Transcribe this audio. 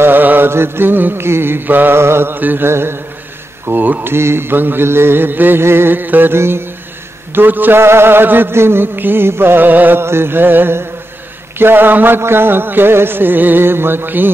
चार दिन की बात है, कोठी बंगले बेहतरी, दो चार दिन की बात है। क्या मकान कैसे मकी।